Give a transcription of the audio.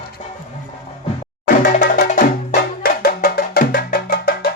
(no speech)